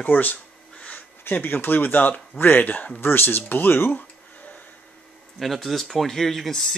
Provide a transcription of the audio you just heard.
Of course, can't be complete without red versus blue. And up to this point here, you can see.